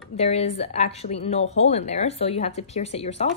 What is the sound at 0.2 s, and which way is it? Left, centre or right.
A woman's voice, centre.